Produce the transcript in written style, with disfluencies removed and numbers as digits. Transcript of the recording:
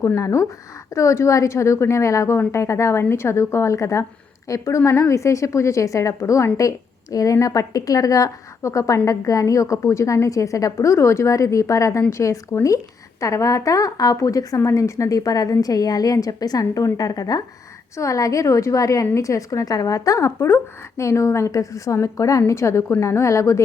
కున్నాను. రోజువారీ చదువుకునేవి ఎలాగో ఉంటాయి కదా, అవన్నీ చదువుకోవాలి కదా. ఎప్పుడు మనం విశేష పూజ చేసేటప్పుడు, అంటే ఏదైనా పర్టికులర్గా ఒక పండగ కానీ ఒక పూజ కానీ చేసేటప్పుడు రోజువారీ దీపారాధన చేసుకొని తర్వాత ఆ పూజకు సంబంధించిన దీపారాధన చేయాలి అని చెప్పేసి అంటూ ఉంటారు కదా. సో అలాగే రోజువారీ అన్నీ చేసుకున్న తర్వాత అప్పుడు నేను వెంకటేశ్వర స్వామికి కూడా అన్నీ చదువుకున్నాను. ఎలాగో.